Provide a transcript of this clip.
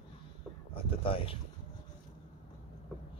at the tyre.